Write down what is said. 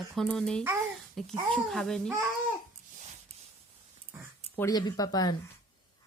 এখনও নেই, কিচ্ছু খাবে নি। পড়ে যাবি পাপান।